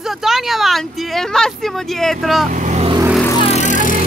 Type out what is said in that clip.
Tony avanti e Massimo dietro.